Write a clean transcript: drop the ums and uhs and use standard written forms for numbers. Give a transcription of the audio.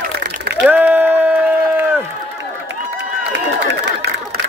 Yeah!